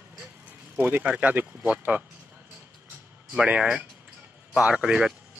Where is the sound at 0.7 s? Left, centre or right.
Right.